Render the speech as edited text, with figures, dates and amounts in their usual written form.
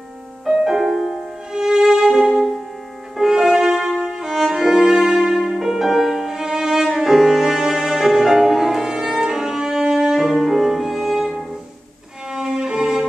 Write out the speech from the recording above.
(no speech)